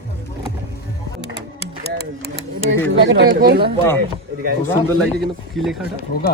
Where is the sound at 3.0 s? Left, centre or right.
Right.